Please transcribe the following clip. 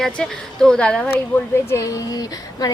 আছে। তো দাদাভাই বলবে যে এই মানে।